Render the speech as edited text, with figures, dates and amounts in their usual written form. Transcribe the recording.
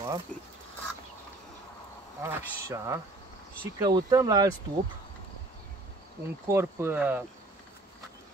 Așa. Și căutăm la alt stup un corp.